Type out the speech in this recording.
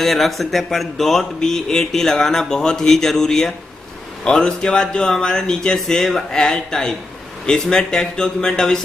रख सकते हैं, पर .bat लगाना बहुत ही ज़रूरी है। और उसके बाद जो हमारा नीचे save as type, इसमें टेक्स्ट डॉक्यूमेंट अभी।